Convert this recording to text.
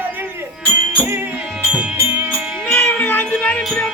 என்ன இவனுக்கு அஞ்சு பேரும் இப்படியே.